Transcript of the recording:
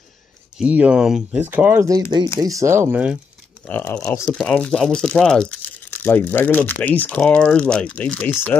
He his cards, they sell, man. I was surprised. Like regular base cards, like they sell.